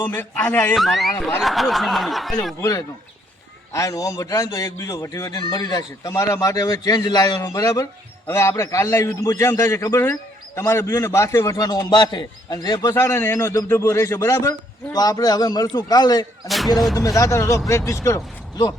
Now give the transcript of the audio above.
મેં આલ્યા એ મારા આના મારે કયો છે મને એટલે ઊભો રહે તું. આ એનું ઓમ વટાણે તો એક બીજો વટી વટીને મરી જશે. તમારા માટે હવે ચેન્જ લાવ્યો છું, બરાબર? હવે આપણે કાલના યુદ્ધમાં કેમ થાય છે ખબર છે? તમારે બીજોને બાથે વટવાનું, ઓમ બાથે, અને જે પસાડે ને એનો દબદબો રહેશે, બરાબર? તો આપણે હવે મળશું કાલે. અને અત્યારે હવે તમે જાતા રહો, પ્રેક્ટિસ કરો જો.